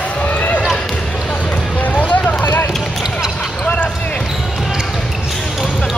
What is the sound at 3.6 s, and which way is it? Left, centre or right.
Basketball bounce, left.